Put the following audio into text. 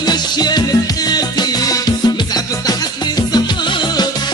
الشيء حالتي مزعف طاحت لي الصحة.